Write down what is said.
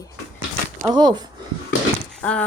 Агов.